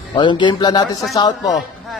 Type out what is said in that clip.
O, yung game plan natin sa Southpaw.